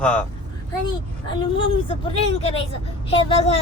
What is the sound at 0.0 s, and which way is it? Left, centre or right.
Speech, centre.